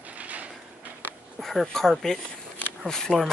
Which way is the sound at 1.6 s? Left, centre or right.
Centre.